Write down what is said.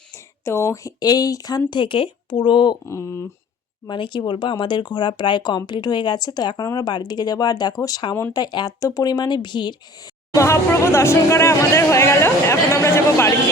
তো এইখান থেকে পুরো মানে কি বলবো, আমাদের ঘোরা প্রায় কমপ্লিট হয়ে গেছে। তো এখন আমরা বাড়ির দিকে যাবো। আর দেখো সামনটা এত পরিমাণে ভিড়। মহাপ্রভু দর্শন করা আমাদের হয়ে গেল, এখন আমরা যাবো বাড়ির দিকে।